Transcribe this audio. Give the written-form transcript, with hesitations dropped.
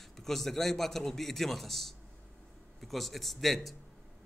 Because the gray matter will be edematous because it's dead.